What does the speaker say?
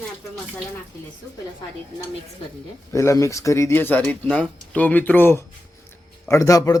આપણે મસાલા નાખી લઈશું. પહેલાં સારી રીતના મિક્સ કરી લે. પહેલાં મિક્સ કરી દઈએ સારી રીતના. તો મિત્રો, અડધા.